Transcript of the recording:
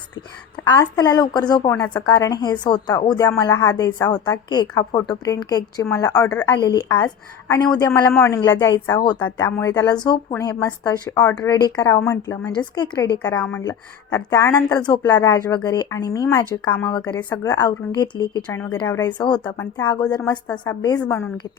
तर आज त्याला लवकर झोपवण्याचं कारण हेच होतं, उद्या मला हा द्यायचा होता केक. हा फोटो प्रिंट केकची मला ऑर्डर आलेली आज आणि उद्या मला मॉर्निंगला द्यायचा होता. त्यामुळे त्याला झोपून हे मस्त अशी ऑर्डर रेडी करावं म्हटलं, म्हणजेच केक रेडी करावं म्हटलं. तर त्यानंतर झोपला राज वगैरे आणि मी माझी कामं वगैरे सगळं आवरून घेतली. किचन वगैरे आवरायचं होतं, पण त्या अगोदर मस्त असा बेस बनवून घेतला.